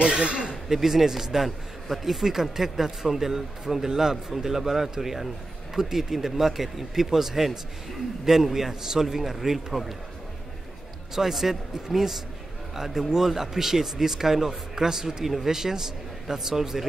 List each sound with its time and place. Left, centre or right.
0.0 s speech: right
0.7 s speech: centre
11.1 s a man's voice: centre